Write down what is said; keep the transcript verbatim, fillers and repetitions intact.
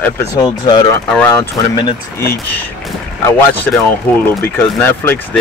Episodes are around twenty minutes each. I watched it on Hulu because Netflix, they